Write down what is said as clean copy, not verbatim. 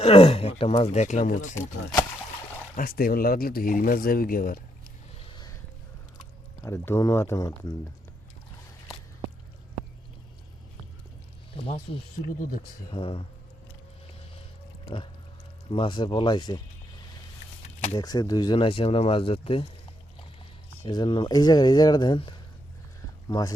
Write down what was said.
একটা মাছ দেখলাম উঠছে। আস্তে এখন লাগালে তো হিরি মাছ যাবে কি আবার। আরে দোনো হাতে মতন। মাছ উঠছিল তো দেখছি। হ্যাঁ, মাছে পলাইছে, দেখছে দুইজন আইছি আমরা মাছ ধরতে, এজন্য এই জায়গাটা দেখেন মাছ।